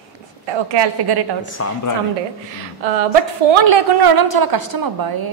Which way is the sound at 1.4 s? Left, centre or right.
Left.